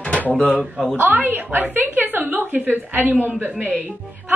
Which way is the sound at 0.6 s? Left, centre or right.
Centre.